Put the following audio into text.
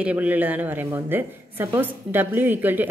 വേരിയബിളിലുള്ളതാണ് പറയാൻ പോകുന്നത്. Suppose W equal to